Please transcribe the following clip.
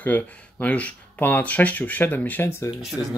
no już ponad 6-7 miesięcy.